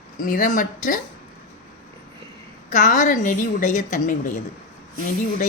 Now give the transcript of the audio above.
நிறமற்ற கார நெடியுடைய தன்மை உடையது. நெடியுடைய.